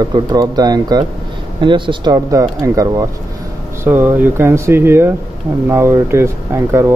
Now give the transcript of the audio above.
Have to drop the anchor and just start the AncoreWatch. So you can see here, and now it is anchor.